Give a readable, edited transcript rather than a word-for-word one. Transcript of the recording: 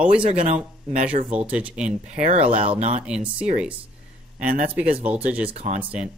Always are going to measure voltage in parallel, not in series. And that's because voltage is constant.